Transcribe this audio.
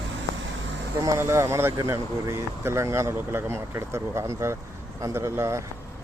ఇప్పుడు మన దగ్గరనే అనుకోరి, తెలంగాణలో ఒకలాగా మాట్లాడతారు, ఆంధ్రలో.